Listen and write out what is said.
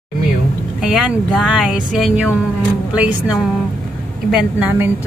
Ayan guys, yan yung place ng event namin.